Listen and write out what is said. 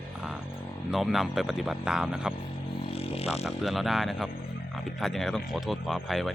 น้อมนำไปปฏิบัติตามนะครับ บอกกล่าวตักเตือนเราได้นะครับผิดพลาดยังไงก็ต้องขอโทษขออภัยไว้